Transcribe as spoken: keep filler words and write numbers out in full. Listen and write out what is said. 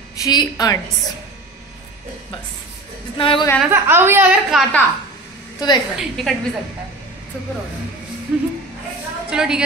She earns. बस जितना मेरे को कहना था। अब ये अगर काटा तो देख लेना, ये कट भी सकता है। चुप रहो। चलो ठीक है।